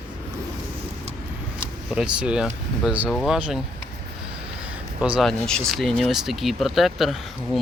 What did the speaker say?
Працює без зауважень. По задній частині ось такий протектор.